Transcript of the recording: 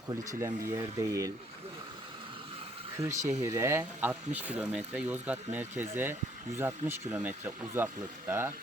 Alkol içilen bir yer değil. Kırşehir'e 60 kilometre, Yozgat merkeze 160 kilometre uzaklıkta.